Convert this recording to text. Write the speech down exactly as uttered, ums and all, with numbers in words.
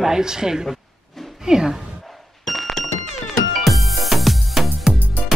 Mij het schelen. Ja.